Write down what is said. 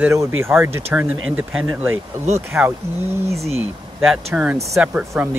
that it would be hard to turn them independently. Look how easy that turns separate from the